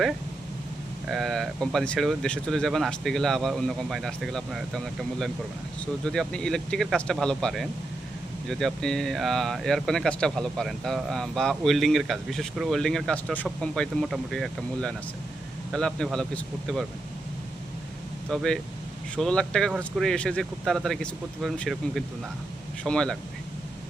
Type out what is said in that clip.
Company ছেড়ে দেশে চলে যাবেন, আসতে গেলে আবার অন্য কোম্পানিতে আসতে গেলে আপনার তেমন একটা মূল্যায়ন করবে না। সো যদি আপনি ইলেকট্রিকের কাজটা ভালো পারেন, যদি আপনি এয়ারকনের কাজটা ভালো পারেন তা বা ওয়েল্ডিংয়ের কাজ, বিশেষ করে ওয়েল্ডিংয়ের কাজটা সব কোম্পানিতে মোটামুটি একটা মূল্যায়ন আছে, তাহলে আপনি ভালো কিছু করতে পারবেন। তবে 16 লাখ টাকা খরচ করে এসে যে খুব তাড়াতাড়ি কিছু করতে পারবেন সেরকম কিন্তু না, সময় লাগবে।